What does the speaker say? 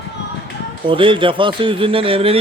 O değil, defansı yüzünden Emre'nin.